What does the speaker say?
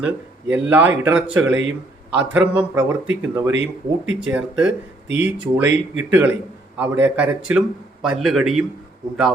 എല്ലാ ഇടർച്ചകളെയും അധർമ്മം പ്രവർത്തിക്കുന്നവരെയും കൂട്ടിച്ചേർത്ത് തീച്ചൂളയിൽ ഇട്ടുകളയും. അവിടെ കരച്ചിലും പല്ലുകടിയും ഉണ്ടാകും.